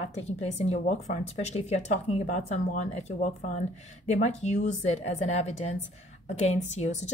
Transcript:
Taking place in your work front, especially if you're talking about someone at your work front, they might use it as an evidence against you. So